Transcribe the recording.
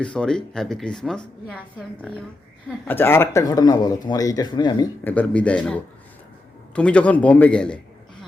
Sorry, happy Christmas. Yeah, same to you. আচ্ছা, আর একটা ঘটনা বলো তোমার, এইটা শুনে আমি এবার বিদায় নেব। তুমি যখন বোম্বে গেলে,